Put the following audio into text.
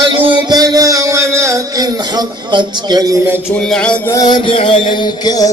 قالوا بلى ولكن حقت كلمة العذاب على الكافرين.